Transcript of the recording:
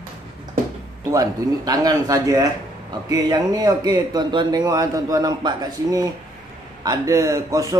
Tuan tunjuk tangan saja eh. Okey, yang ni okey, tuan-tuan tengok, tuan-tuan nampak kat sini ada 0.